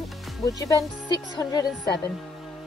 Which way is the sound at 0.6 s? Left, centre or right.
Centre.